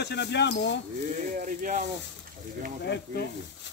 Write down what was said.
Ce ne abbiamo? Sì, arriviamo. Arriviamo tranquilli.